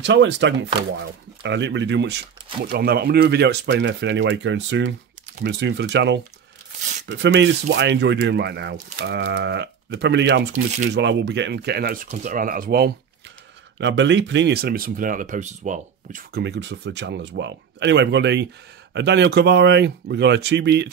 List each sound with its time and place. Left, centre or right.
0.0 s speech: right
13.7 s speech: right